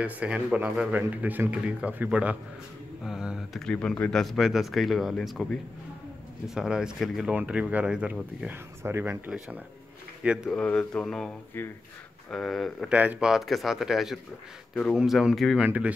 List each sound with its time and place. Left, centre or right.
0.0 s speech: centre
3.5 s speech: centre; by 9.3 s right
10.2 s speech: centre
10.5 s a sound: centre
12.3 s speech: centre
12.9 s speech: centre
13.2 s speech: centre
15.5 s speech: centre